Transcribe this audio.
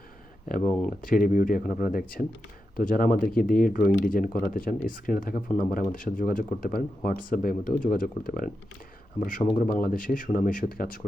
এবং 3D beauty এখন আপনারা দেখছেন। তো যারা আমাদেরকে দিয়ে ড্রয়িং ডিজাইন করাতে চান, স্ক্রিনে থাকা ফোন নাম্বারে আমাদের সাথে যোগাযোগ করতে পারেন, হোয়াটসঅ্যাপ বা মতেও যোগাযোগ করতে পারেন। আমরা সমগ্র বাংলাদেশে সুনামের সহিত কাজ করি।